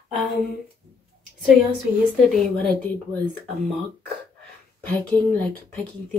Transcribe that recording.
So yesterday what I did was a mock packing, like packing things.